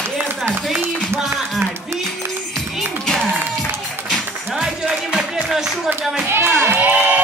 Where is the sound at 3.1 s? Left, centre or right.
Centre.